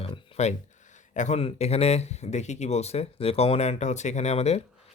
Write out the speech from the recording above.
Fine. এখন এখানে দেখি কি বলছে যে কমন আয়নটা হচ্ছে এখানে আমাদের।